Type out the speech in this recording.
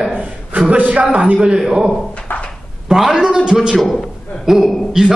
그거 시간 많이 걸려요. 말로는 좋죠.